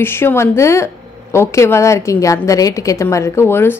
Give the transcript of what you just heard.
விஷயம் வந்து ஓகேவாக தான் இருக்குது இங்கே, அந்த ரேட்டுக்கு ஏற்ற மாதிரி இருக்குது. ஒரு